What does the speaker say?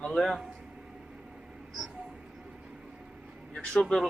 Але якщо би